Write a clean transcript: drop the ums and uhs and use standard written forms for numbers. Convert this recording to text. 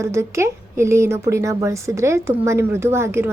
ಇಲ್ಲಿ ಈನೋ ಪುಡಿನ ಬಳಸಿದ್ರೆ ತುಂಬಾ ಮೃದುವಾಗಿರುವ.